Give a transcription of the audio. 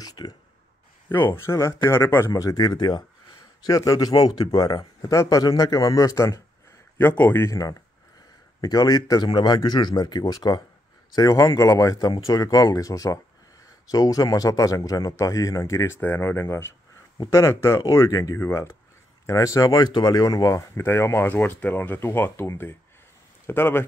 Pystyy. Joo, se lähti ihan repäisemään siitä irti ja sieltä löytyisi vauhtipyörä. Ja täältä pääsee nyt näkemään myös tämän jakohihnan, mikä oli itse semmoinen vähän kysymysmerkki, koska se ei ole hankala vaihtaa, mutta se on aika kallis osa. Se on useamman satasen, kun sen ottaa hihnan kiristäjä noiden kanssa. Mutta tämä näyttää oikeinkin hyvältä. Ja näissähän vaihtoväli on vaan, mitä Yamaha suosittelee, on se 1000 tuntia. Ja tällä.